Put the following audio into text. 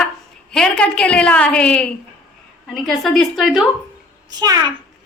Hair cut केलेला आहे. आणि कसं दिसतोय तू? छान.